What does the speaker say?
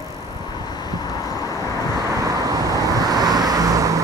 (no speech)